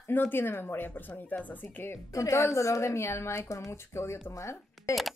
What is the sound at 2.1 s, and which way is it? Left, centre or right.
A woman's voice, left.